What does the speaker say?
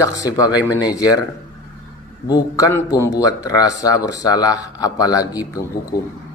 Sebagai manajer, bukan pembuat rasa bersalah apalagi penghukum.